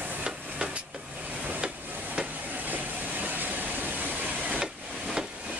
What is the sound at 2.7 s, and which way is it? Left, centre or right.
Train, right.